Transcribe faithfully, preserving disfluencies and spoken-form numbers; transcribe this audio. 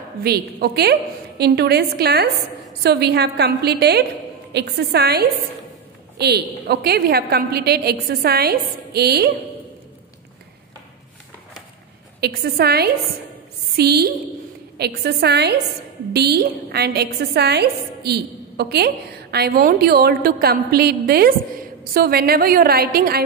Week. Okay, in today's class, so we have completed exercise A. Okay, we have completed exercise A, exercise C, exercise D and exercise E. Okay, I want you all to complete this. So whenever you are writing, I